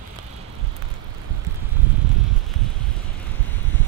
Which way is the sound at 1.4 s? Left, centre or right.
Right.